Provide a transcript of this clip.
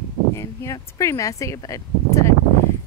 And you know, it's pretty messy, but it's a